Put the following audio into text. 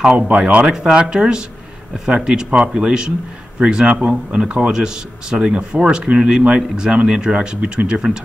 How biotic factors affect each population. For example, an ecologist studying a forest community might examine the interaction between different